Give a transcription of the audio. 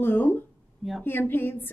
Bloom Hand Paints.